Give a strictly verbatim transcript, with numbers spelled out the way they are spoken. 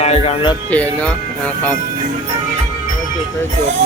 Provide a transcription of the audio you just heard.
รายการรถเคนเนาะนะครับ จุดไปจุด